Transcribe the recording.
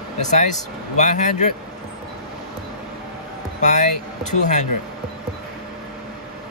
The size 100 by 200.